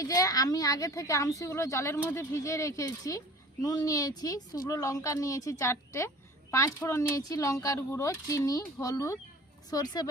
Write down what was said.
যে আমি আগে থেকে আমশিগুলো জলের মধ্যে ভিজিয়ে রেখেছি। নুন নিয়েছি, শুকনো লঙ্কা নিয়েছি 4টে, 5 ফোড়ন নিয়েছি, লঙ্কার গুঁড়ো, চিনি, হলুদ, সর্ষে।